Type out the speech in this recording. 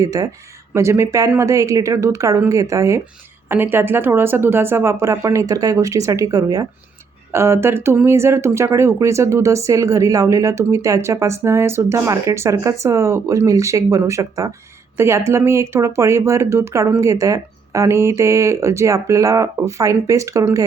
घेत आहे. म्हणजे मी पॅनमध्ये 1 लिटर दूध काढून घेत आहे आणि त्यातला थोडासा दुधाचा वापर आपण इतर काही गोष्टीसाठी करूया. तर तुम्ही जर तुमच्याकडे उकळीचं दूध असेल घरी लावलेलं, तुम्ही त्याच्यापासनं सुद्धा मार्केटसारखंच मिल्कशेक बनवू शकता. तर यातलं मी एक थोडं पळीभर दूध काढून घेत आहे आणि ते जे आपल्याला फाईन पेस्ट करून घ्यायचं.